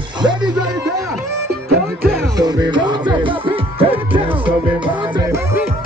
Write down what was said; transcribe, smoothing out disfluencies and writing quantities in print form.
Ladies, are you there? Go down. Go down, papi. Go down. Go down, papi.